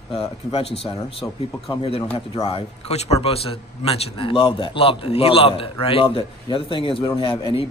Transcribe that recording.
a convention center, so people come here, they don't have to drive. Coach Barbosa mentioned that. Loved that. Loved it. He loved it, right? Loved it. The other thing is we don't have any